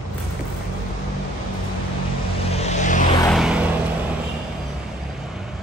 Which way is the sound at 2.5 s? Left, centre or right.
Left.